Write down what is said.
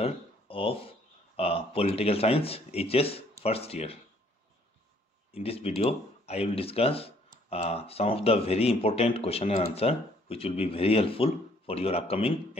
Of Political Science HS first year. In this video, I will discuss some of the very important question and answer which will be very helpful for your upcoming.